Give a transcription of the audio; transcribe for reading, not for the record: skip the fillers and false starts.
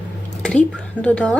Кріп додала.